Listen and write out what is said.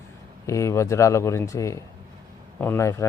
ఈ వజ్రాల గురించి ఉన్నాయి ఫ్రెండ్స్.